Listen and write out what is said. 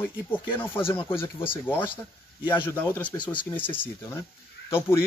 E por que não fazer uma coisa que você gosta e ajudar outras pessoas que necessitam, né? Então, por